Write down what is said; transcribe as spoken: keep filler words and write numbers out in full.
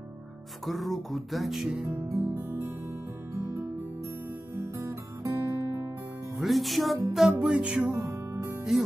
В круг удачи влечет добычу. И